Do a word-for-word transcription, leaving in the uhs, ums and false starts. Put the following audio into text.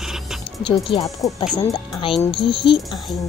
जो कि आपको पसंद आएंगी ही आएंगी।